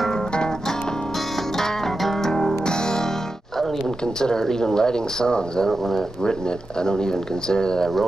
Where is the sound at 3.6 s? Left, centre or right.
Centre.